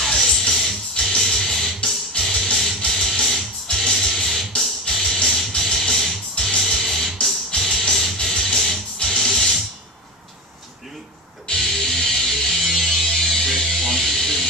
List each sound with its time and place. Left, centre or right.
0.0 s music: centre
6.3 s music: left
6.6 s music: centre
11.4 s music: centre